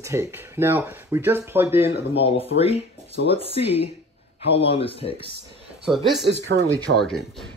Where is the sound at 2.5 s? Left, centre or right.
Left.